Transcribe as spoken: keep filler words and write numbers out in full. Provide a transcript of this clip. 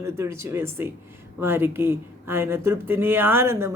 తుడిచివేసి వారికి ఆయన తృప్తిని, ఆనందం.